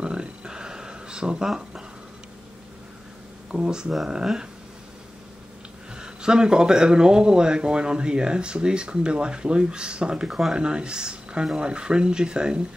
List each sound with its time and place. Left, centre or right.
0.0 s a sound: right
1.5 s speech: centre
3.5 s speech: centre
5.9 s speech: centre